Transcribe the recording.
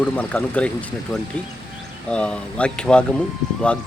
మనకు అనుగ్రహించినటువంటి వాక్యభాగము.